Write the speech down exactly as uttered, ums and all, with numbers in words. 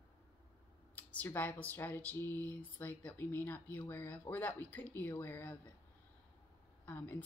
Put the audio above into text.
Survival strategies like that we may not be aware of, or that we could be aware of, um, and